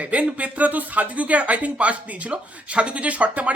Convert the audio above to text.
Then Petratos সাদিকুকে I think pass দিয়েছিল, Sadiku যে শটটা মারে।